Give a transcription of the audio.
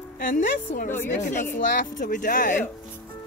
And this one was making us laugh until we die.